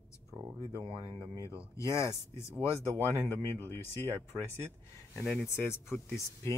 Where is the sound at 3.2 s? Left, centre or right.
Left.